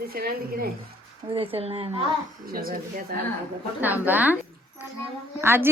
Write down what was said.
उद्या चल नाही. थांबा आजी.